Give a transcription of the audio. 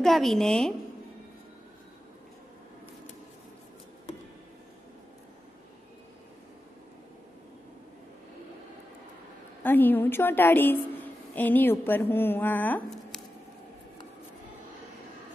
લગાવીને અહીં હું ચોંટાડીશ. એની ઉપર હું આ